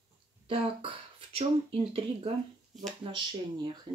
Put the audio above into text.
Так, в чем интрига в отношениях?